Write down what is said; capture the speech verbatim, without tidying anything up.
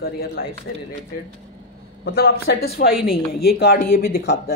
Career life से related, मतलब आप सेटिस्फाई नहीं है। ये कार्ड ये भी दिखाता है।